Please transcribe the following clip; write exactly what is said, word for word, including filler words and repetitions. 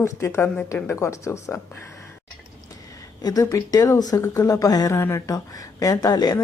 നിർത്തി തന്നിട്ടുണ്ട് കുറച്ച് ദിവസം. ഇത് പിറ്റേ ദിവസത്തേക്കുള്ള പയറാണ് കേട്ടോ. ഞാൻ തലേന്ന്.